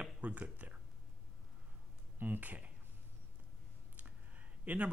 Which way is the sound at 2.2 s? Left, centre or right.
Right.